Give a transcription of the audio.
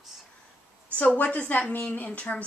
So what does that mean in terms